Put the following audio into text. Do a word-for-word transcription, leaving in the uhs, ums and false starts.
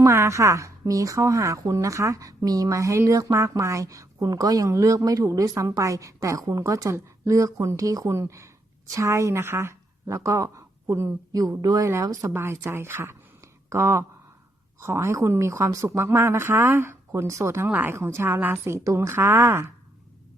มาค่ะ มีเข้าหาคุณนะคะ มีมาให้เลือกมากมาย คุณก็ยังเลือกไม่ถูกด้วยซ้ำไป แต่คุณก็จะเลือกคนที่คุณ ใช่นะคะ แล้วก็คุณอยู่ด้วยแล้วสบายใจค่ะ ก็ ขอให้คุณมีความสุขมากๆนะคะ คนโสดทั้งหลายของชาวราศีตุลค่ะ